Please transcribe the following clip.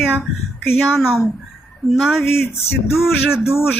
Киянам навіть дуже-дуже.